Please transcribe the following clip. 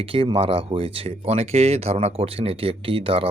মারা হয়েছে। অনেকে ধারণা করছেন এটি একটি দাঁড়া।